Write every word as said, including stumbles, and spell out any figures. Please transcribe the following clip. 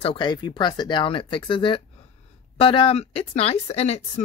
It's okay. If you press it down, it fixes it. But um, it's nice and it smells.